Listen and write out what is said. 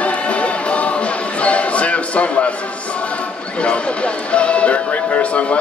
Ziv sunglasses. You know, they're a great pair of sunglasses.